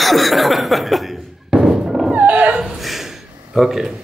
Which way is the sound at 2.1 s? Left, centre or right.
Right.